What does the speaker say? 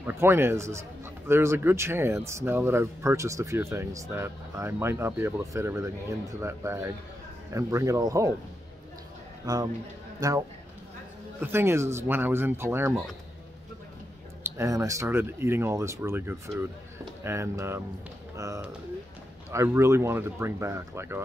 My point is there's a good chance, now that I've purchased a few things, that I might not be able to fit everything into that bag and bring it all home. Now, the thing is when I was in Palermo and I started eating all this really good food, and I really wanted to bring back like